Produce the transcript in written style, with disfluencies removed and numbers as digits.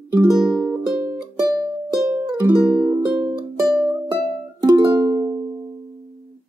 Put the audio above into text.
(no speech)